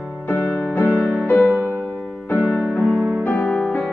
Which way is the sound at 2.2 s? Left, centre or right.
Left.